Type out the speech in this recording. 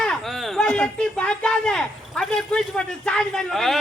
போய் எட்டி பார்க்காத, அப்படியே குளிச்சு போட்டு சாணி மாதிரி.